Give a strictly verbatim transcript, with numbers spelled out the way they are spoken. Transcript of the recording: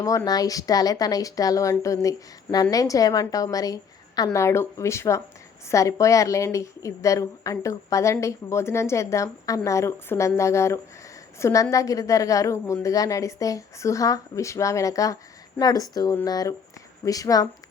నా ఇష్టాలే తన ఇష్టాలు అంటుంది. నన్నేం చేయమంటావు మరి అన్నాడు విశ్వ. సరిపోయారులేండి ఇద్దరు అంటూ పదండి భోజనం చేద్దాం అన్నారు సునంద గారు. సునంద గిరిధర్ గారు ముందుగా నడిస్తే సుహా విశ్వ వెనక నడుస్తూ ఉన్నారు. విశ్వ.